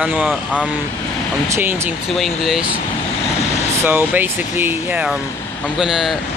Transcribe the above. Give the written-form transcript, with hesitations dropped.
Anwar. I'm changing to English. So basically, yeah, I'm gonna.